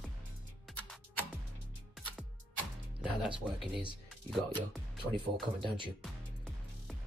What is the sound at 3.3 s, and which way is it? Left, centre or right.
Speech, centre.